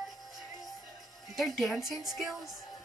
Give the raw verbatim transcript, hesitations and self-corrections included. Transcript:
Their dancing skills.